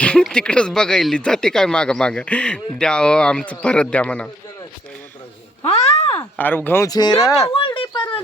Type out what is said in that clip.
तिकडंच बघायली जाते काय माग माग. द्या हो आमचं परत द्या म्हणा. हा. अरे घाऊ छे रे. ओल्डी.